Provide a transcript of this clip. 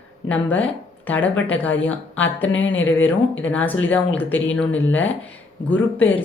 நம்ம தடைப்பட்ட காரியம் அத்தனையும் நிறைவேறும். இதை நான் சொல்லி தான் உங்களுக்கு தெரியணும்னு இல்லை. குரு.